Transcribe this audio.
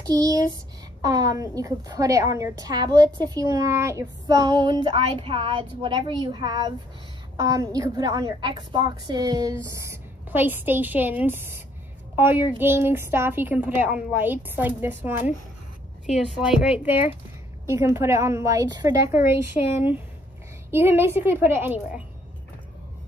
Skis. You could put it on your tablets if you want, your phones, iPads, whatever you have. You could put it on your Xboxes, PlayStations, all your gaming stuff. You can put it on lights like this one. See this light right there? You can put it on lights for decoration. You can basically put it anywhere.